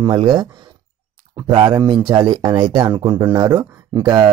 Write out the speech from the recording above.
నార్మల్గా ప్రారంభించాలి అని అయితే అనుకుంటున్నారు. ఇంకా.